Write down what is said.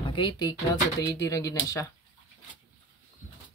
Okay, take note sa 3D ra gid na siya.